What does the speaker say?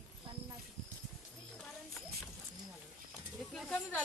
1 kilo कमी झालं.